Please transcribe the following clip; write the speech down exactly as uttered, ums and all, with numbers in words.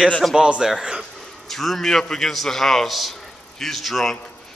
He has some balls there. Threw me up against the house. He's drunk.